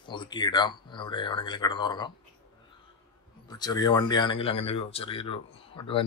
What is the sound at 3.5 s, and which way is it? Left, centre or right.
Speech, centre.